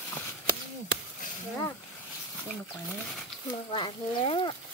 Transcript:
Thêm một quả nữa. Một quả nữa.